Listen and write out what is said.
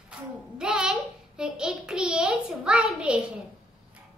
Then it creates vibration.